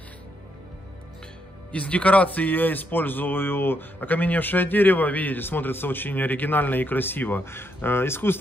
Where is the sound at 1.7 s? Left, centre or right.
Left.